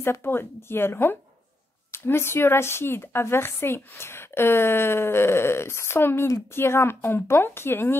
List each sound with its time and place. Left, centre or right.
0.0 s a woman's voice: left